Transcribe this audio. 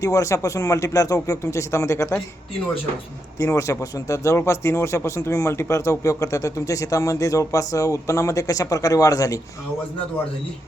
किती वर्षापासून मल्टीप्लायरचा उपयोग तुमच्या शेतामध्ये करताय? 3 वर्षापासून. 3 वर्षापासून. तर जवळपास 3 वर्षापासून तुम्ही मल्टीप्लायरचा उपयोग करताय, तर तुमच्या शेतामध्ये जवळपास उत्पन्नामध्ये कशा प्रकारे वाढ झाली? वजनात वाढ झाली.